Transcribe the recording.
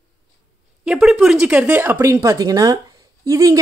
எப்படி புரிஞ்சுக்கிறது அப்படின்னு பார்த்தீங்கன்னா, இது இங்கே.